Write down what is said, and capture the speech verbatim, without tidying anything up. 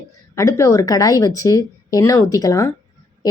அடுப்பில் ஒரு கடாய் வச்சு எண்ணெய் ஊற்றிக்கலாம்.